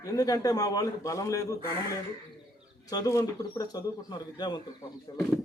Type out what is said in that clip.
ఎందుకంటే మా వాళ్ళకి బలం లేదు, ధనం లేదు, చదువు ఉంది, ఇప్పుడిప్పుడే చదువుకుంటున్నారు విద్యావంతులు పాపం పిల్లలు.